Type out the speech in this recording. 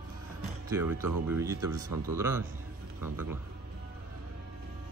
Ty jo, vy to houby vidíte, protože se vám to odráží. Tak to mám takhle.